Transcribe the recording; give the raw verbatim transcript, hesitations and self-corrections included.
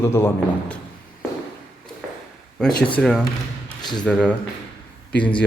Burada da laminatdır. Və keçirəm sizlərə birinci.